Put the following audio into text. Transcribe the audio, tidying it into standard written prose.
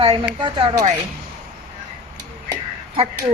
มันก็จะอร่อย ผักกู